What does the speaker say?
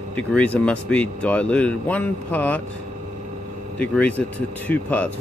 Degreaser must be diluted 1 part degreaser to 2 parts